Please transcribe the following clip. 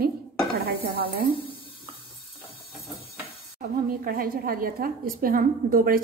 कढ़ाई चढ़ा लें। अब हम ये कढ़ाई चढ़ा दिया था, इस पर हम 2 बड़े